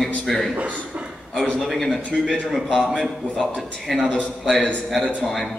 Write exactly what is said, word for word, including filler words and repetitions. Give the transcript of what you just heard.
Experience. I was living in a two-bedroom apartment with up to ten other players at a time.